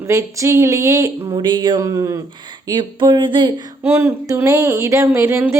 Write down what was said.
வெற்றியிலேயே முடியும். இப்பொழுது உன் துணையிடமிருந்து.